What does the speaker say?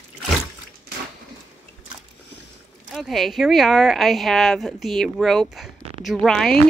Okay, here we are. I have the rope drying.